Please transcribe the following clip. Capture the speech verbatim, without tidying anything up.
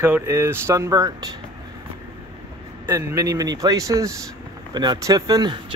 Coat is sunburnt in many, many places, but now Tiffin.